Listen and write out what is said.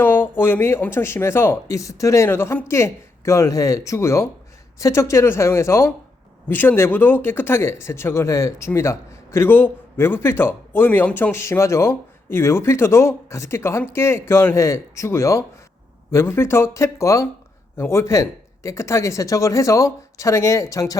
오염이 엄청 심해서 이 strainer도 함께 교환을 해 주고요. 세척제를 사용해서 미션 내부도 깨끗하게 세척을 해 줍니다. 그리고 외부 필터 오염이 엄청 심하죠. 이 외부 필터도 가스켓과 함께 교환을 해 주고요. 외부 필터 캡과 오일팬 깨끗하게 세척을 해서 차량에 장착.